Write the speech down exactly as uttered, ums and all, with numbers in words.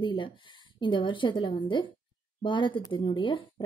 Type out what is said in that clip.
இந்த வருஷத்தில் வந்து பாரதத்தினுடைய.